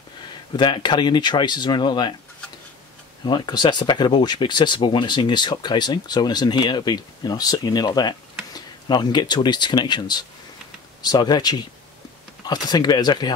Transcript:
without cutting any traces or anything like that. Right, because that's the back of the board, should be accessible when it's in this top casing. So when it's in here, it'll be, you know, sitting in there like that, and I can get to all these connections. So I can actually, I have to think about exactly how.